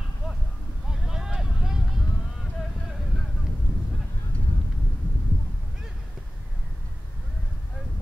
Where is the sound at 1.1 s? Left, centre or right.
Centre.